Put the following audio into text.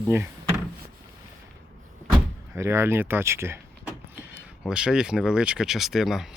Реальні тачки. Лише їх невеличка частина.